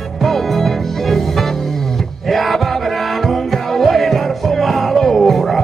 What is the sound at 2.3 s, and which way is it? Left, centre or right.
Music, centre.